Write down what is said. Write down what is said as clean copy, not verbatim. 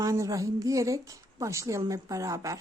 Bismillahirrahmanirrahim diyerek başlayalım hep beraber.